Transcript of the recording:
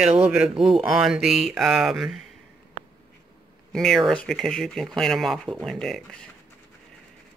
Get a little bit of glue on the mirrors because you can clean them off with Windex.